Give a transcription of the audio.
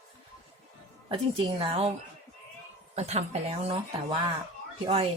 แล้วจริงๆแล้ว มันทำไปแล้วเนาะแต่ว่าพี่อ้อย